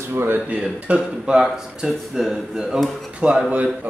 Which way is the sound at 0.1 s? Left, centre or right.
Right.